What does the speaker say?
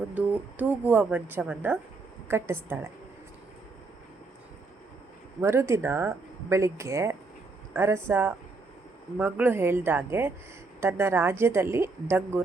ಒಂದು ತೂಗುವ ಮಂಚವನ್ನು ಕಟ್ಟಿಸ್ತಾಳೆ. ಮರುದಿನ ಬೆಳಿಗ್ಗೆ ಅರಸ ಮಗಳು ಹೇಳ್ದಾಗೆ ತನ್ನ ರಾಜ್ಯದಲ್ಲಿ ಡಂಗುರ.